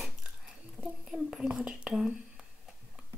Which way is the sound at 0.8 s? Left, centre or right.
Right.